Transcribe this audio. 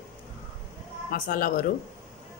மசாலா வரும்.